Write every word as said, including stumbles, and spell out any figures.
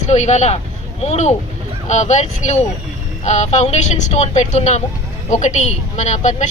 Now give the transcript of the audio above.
లో ఇవాళ మూడు వర్క్స్లు ఫౌండేషన్ స్టోన్ పెడుతున్నాము. ఒకటి మన పద్మ.